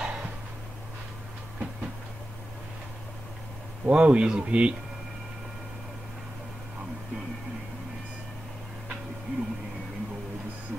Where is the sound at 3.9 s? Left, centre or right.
Right.